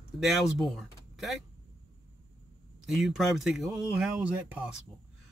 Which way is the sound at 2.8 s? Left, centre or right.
Centre.